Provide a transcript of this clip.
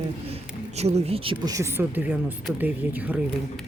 Чоловічі по 699 гривень.